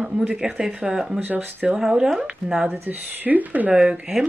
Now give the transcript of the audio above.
Moet ik echt even mezelf stilhouden. Nou, dit is super leuk. Helemaal.